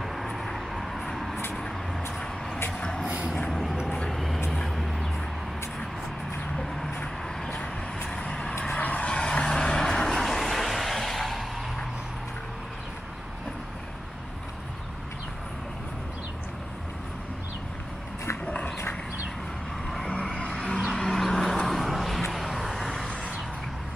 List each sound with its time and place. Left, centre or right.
0.0 s vehicle: centre
3.4 s a sound: centre
4.1 s vehicle: centre
6.5 s music: centre
8.2 s vehicle: centre
8.5 s vehicle: left
9.1 s vehicle: centre
18.4 s horse: left
20.3 s music: centre
20.9 s vehicle: centre